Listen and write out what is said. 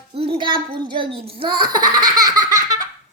응가 본 적 있어?